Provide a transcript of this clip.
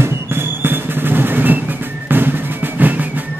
(no speech)